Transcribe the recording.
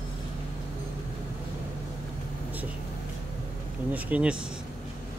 Masih kinyis-kinyis.